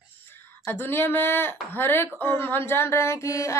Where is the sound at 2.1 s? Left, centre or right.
Left.